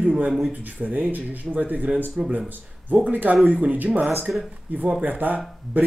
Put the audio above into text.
Não é muito diferente, a gente não vai ter grandes problemas. Vou clicar no ícone de máscara e vou apertar